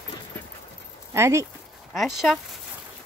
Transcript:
Allez, achat.